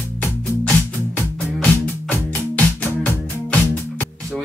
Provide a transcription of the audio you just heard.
So